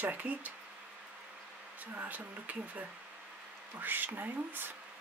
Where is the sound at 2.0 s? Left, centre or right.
Right.